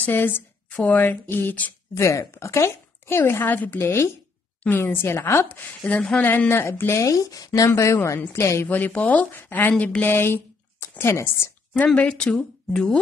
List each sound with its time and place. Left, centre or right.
0.0 s speech: left
2.0 s a woman's voice: left
3.2 s a woman's voice: left
5.9 s a woman's voice: centre
6.6 s a woman's voice: left
7.0 s a woman's voice: left
8.6 s a woman's voice: left
11.7 s a woman's voice: centre